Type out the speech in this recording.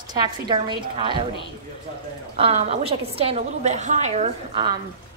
Taxidermied coyote. I wish I could stand a little bit higher.